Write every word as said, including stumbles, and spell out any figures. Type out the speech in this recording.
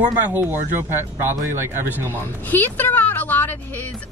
My whole wardrobe probably like every single month. He threw out a lot of his